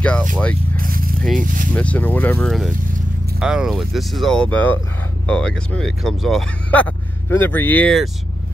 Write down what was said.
Got like paint missing or whatever, and then I don't know what this is all about. Oh, I guess maybe it comes off. It's been there for years.